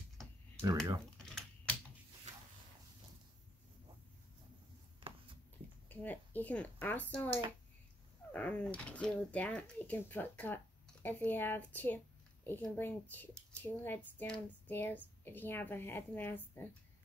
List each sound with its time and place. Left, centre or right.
1.1 s typing: centre
2.3 s a sound: right
5.9 s speech: centre
8.3 s speech: centre